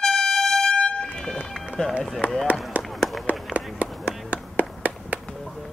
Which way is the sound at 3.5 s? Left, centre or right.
Right.